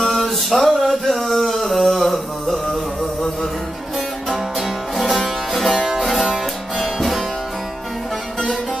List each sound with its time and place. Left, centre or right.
0.0 s music: centre
1.0 s a sound: centre
4.6 s music: centre